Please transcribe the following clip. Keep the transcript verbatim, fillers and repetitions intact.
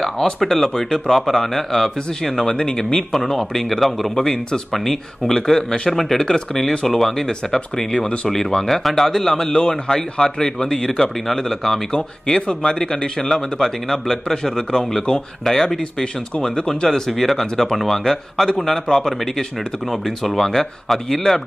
ஹாஸ்பிட்டலில் போயிட்டு ப்ராப்பரான பிசிஷியனை வந்து நீங்க மீட் பண்ணணும் அப்படிங்கிறத அவங்க ரொம்பவே இன்சிஸ்ட் பண்ணி உங்களுக்கு மெஷர்மெண்ட் எடுக்கிற ஸ்க்ரீன்லயும் சொல்லுவாங்க, இந்த செட்டப் ஸ்க்ரீன்லயும் வந்து சொல்லிடுவாங்க. அண்ட் அது இல்லாமல் low and high heart rate வந்து இருக்கு அப்படின்னாலும் இதுல காமிக்கும். ஏஃபிப் மாதிரி கண்டிஷன்லாம் வந்து பாத்தீங்கன்னா பிளட் ப்ரெஷர் இருக்கிறவங்களுக்கும் டயாபிட்டிஸ் பேஷண்ட்ஸ்க்கும் வந்து கொஞ்சம் அதை சிவியரா கன்சிடர் பண்ணுவாங்க. அதுக்கு உண்டான ப்ராப்பர் மெடிகேஷன் எடுத்துக்கணும் அப்படின்னு சொல்லுவாங்க. அது இல்லை.